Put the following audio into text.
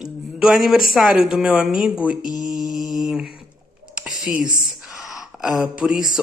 Do aniversário do meu amigo e fiz. Por isso.